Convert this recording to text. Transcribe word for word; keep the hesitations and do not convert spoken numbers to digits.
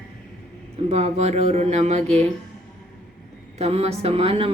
ಬಾಬಾರವರು ನಮಗೆ ತಮ್ಮ ಸಮಾನ.